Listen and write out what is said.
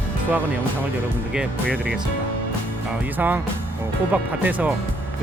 수확하는 영상을 여러분들에게 보여드리겠습니다. 이상 호박밭에서.